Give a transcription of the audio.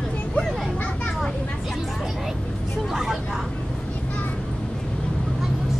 すぐ上がった。